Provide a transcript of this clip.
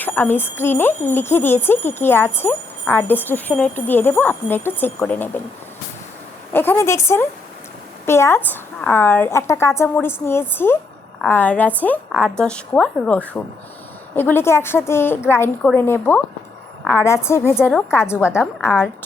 আমি স্ক্রিনে লিখে দিয়েছি কী কী আছে, আর ডিসক্রিপশনে একটু দিয়ে দেবো, আপনারা একটু চেক করে নেবেন। এখানে দেখছেন পেঁয়াজ আর একটা কাঁচামরিচ নিয়েছি, আর আছে 8-10 কোয়া রসুন। এগুলিকে একসাথে গ্রাইন্ড করে নেব। আর আছে ভেজানো কাজু বাদাম আর।